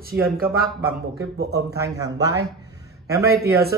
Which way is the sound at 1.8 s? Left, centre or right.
Centre.